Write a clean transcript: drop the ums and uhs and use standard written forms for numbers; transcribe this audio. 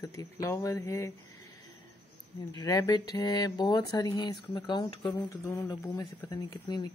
ये फ्लावर है, रैबिट है, बहुत सारी हैं। इसको मैं काउंट करूं तो दोनों डब्बों में से पता नहीं कितनी।